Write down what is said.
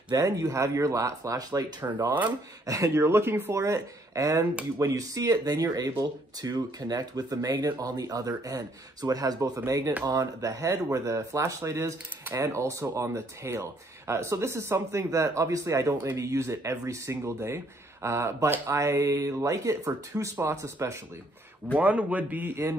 Then you have your flashlight turned on and you're looking for it, and when you see it, then you're able to connect with the magnet on the other end. So it has both a magnet on the head where the flashlight is and also on the tail. So this is something that obviously I don't maybe use it every single day, but I like it for two spots especially. One would be in